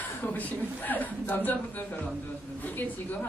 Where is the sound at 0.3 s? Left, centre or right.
Left.